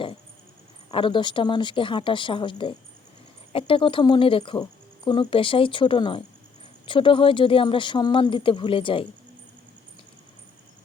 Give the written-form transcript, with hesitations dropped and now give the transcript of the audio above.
আরও 10টা মানুষকে হাঁটার সাহস দেয়। একটা কথা মনে রেখো, কোনো পেশাই ছোট নয়, ছোট হয় যদি আমরা সম্মান দিতে ভুলে যাই।